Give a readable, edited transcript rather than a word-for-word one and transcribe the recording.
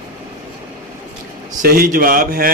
सही जवाब है।